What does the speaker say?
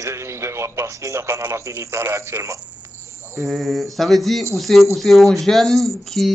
Mizè imigran yo ap pase nan Panama Penitan la aktyèlman. Sa vle di ou se yon jèn ki.